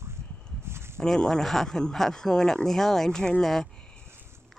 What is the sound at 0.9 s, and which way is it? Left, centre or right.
Speech, centre.